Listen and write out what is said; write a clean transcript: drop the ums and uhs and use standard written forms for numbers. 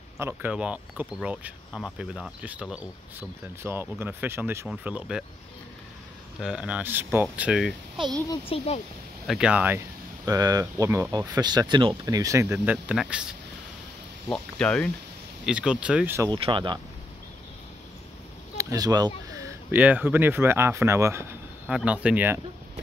I don't care what, couple of roach, I'm happy with that, just a little something. So we're going to fish on this one for a little bit. And I spoke to Hey, you didn't say no. A guy when we were first setting up, and he was saying that the next lockdown is good too, so we'll try that as well. But yeah, we've been here for about half an hour, had nothing yet.